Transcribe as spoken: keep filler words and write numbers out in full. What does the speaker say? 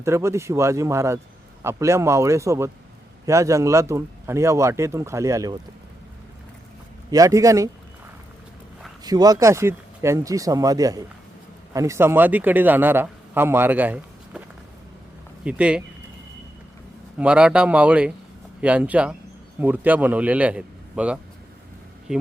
छत्रपती शिवाजी महाराज आपल्या मावळेसोबत ह्या जंगलातून आणि ह्या वाटेतून खाली आले होते. या ठिकाणी शिवा काशीद यांची समाधी आहे आणि समाधीकडे जाणारा हा मार्ग आहे. इथे मराठा मावळे यांच्या मूर्त्या बनवलेल्या आहेत बघा. ही.